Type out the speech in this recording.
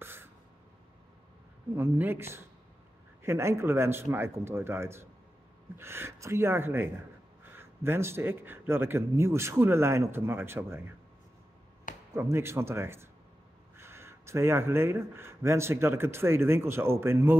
Helemaal niks. Geen enkele wens van mij komt ooit uit. 3 jaar geleden wenste ik dat ik een nieuwe schoenenlijn op de markt zou brengen. Er kwam niks van terecht. 2 jaar geleden wenste ik dat ik een tweede winkel zou openen in